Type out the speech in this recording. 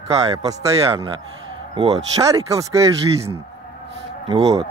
Такая постоянно. Вот. Шариковская жизнь. Вот.